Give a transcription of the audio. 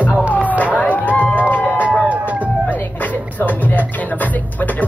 Owe me some money, nigga, you on death row. My nigga Chip told me that, and I'm sick with the.